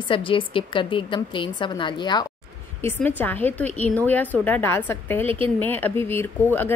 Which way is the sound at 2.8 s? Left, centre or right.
Centre.